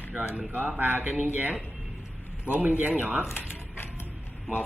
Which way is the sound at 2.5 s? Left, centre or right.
Right.